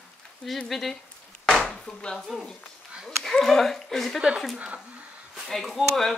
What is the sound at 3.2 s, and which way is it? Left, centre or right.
Speech, centre.